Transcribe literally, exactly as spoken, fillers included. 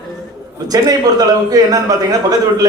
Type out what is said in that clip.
சென்னை பொறுத்த அளவுக்கு என்னன்னு பார்த்தீங்கன்னா, பக்கத்து வீட்டில்.